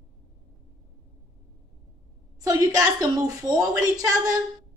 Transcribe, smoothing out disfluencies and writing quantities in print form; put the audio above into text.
So you guys can move forward with each other.